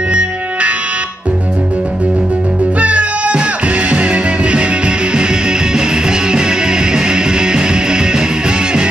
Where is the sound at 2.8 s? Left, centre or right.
Right.